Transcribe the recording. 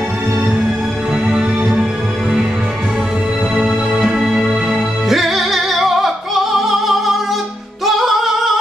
Io.